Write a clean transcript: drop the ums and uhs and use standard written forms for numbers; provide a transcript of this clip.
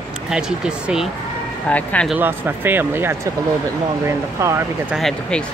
As you can see, I kind of lost my family. I took a little bit longer in the car because I had to pay